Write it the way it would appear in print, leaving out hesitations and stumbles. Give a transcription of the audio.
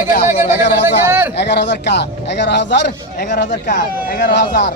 11,000, 11,000 কা, 11,000, 11,000 কা, 11,000।